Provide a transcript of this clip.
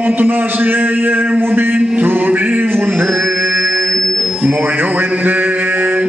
Muntu nansha yeye mu bintu bivule, moyo wende.